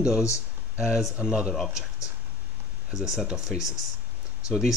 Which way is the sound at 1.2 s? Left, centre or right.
Centre.